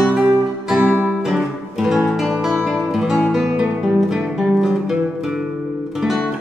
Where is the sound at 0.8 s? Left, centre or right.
Right.